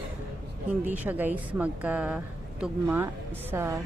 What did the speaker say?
Hindi siya, guys, magkatugma sa